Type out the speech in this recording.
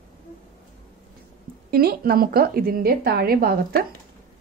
ഇനി നമുക്ക് ഇതിന്റെ താഴെ ഭാഗത്ത്